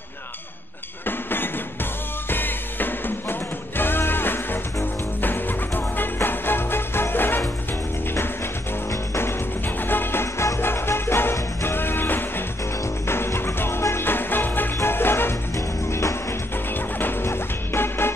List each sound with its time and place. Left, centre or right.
1.0 s music: left
8.9 s music: left
9.8 s music: left
15.5 s music: left
16.7 s music: left